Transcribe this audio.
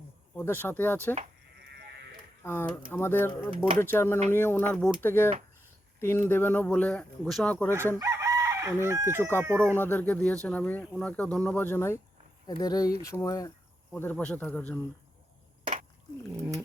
ওদের সাথে আছে। আর আমাদের বোর্ডের চেয়ারম্যান উনি ওনার বোর্ড থেকে টিন দেবেনও বলে ঘোষণা করেছেন। উনি কিছু কাপড়ও ওনাদেরকে দিয়েছেন। আমি ওনাকেও ধন্যবাদ জানাই এদের এই সময়ে ওদের পাশে থাকার জন্য।